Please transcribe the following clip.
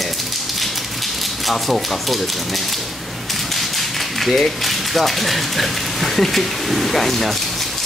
あ、そうか、そうですよね。でっか。でっかいな。